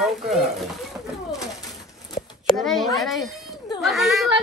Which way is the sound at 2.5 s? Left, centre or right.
Centre.